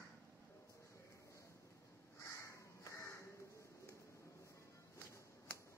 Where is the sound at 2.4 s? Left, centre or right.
Left.